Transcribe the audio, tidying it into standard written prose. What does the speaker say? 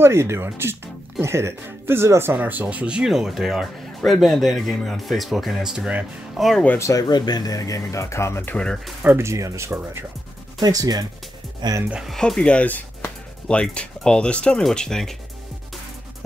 What are you doing? Just hit it. Visit us on our socials. You know what they are. Red Bandana Gaming on Facebook and Instagram. Our website, redbandanagaming.com, and Twitter, RBG_retro. Thanks again, and hope you guys liked all this. Tell me what you think.